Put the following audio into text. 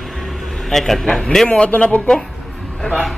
Ay, kagwa. Hindi mo ato na pud ko. Ano ba?